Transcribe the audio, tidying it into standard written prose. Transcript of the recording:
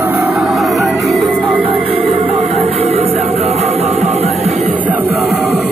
All I need is, all I need is, all I need is alcohol. All I need is alcohol.